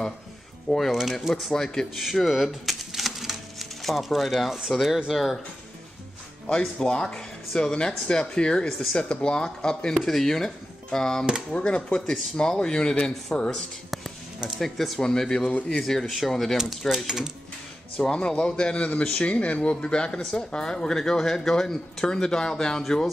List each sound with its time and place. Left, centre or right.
0.7 s speech: centre
2.0 s speech: centre
6.8 s speech: centre
10.0 s speech: centre
13.6 s a sound: centre
14.6 s speech: centre
16.5 s speech: centre
18.0 s speech: centre